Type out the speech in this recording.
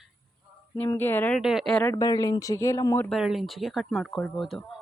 ನಿಮಗೆ 2 ಬೆರಳು ಇಂಚಿಗೆ ಇಲ್ಲ 3 ಬೆರಳು ಇಂಚಿಗೆ ಕಟ್ ಮಾಡ್ಕೊಳ್ಬೋದು.